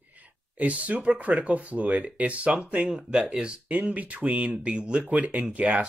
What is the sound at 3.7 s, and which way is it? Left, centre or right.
Speech, right.